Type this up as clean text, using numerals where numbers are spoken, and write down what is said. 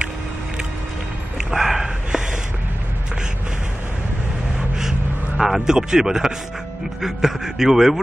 아, 안 뜨겁지? 맞아. 이거 왜